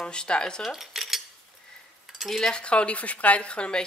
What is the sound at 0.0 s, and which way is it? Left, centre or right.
Speech, centre.